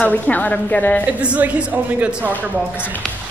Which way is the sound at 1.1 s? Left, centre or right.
Centre.